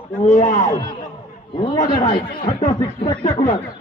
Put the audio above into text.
Wow, what a night, fantastic, spectacular.